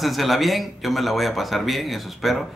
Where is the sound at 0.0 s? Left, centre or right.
Centre.